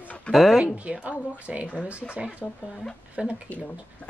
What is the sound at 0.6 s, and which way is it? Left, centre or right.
A woman's voice, right.